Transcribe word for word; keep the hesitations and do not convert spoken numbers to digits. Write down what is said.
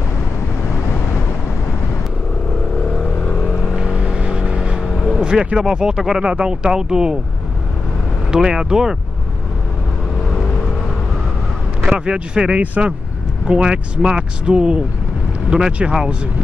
Vou vir aqui dar uma volta agora na downtown do, do Lenhador para ver a diferença com a X-Max do, do Net House.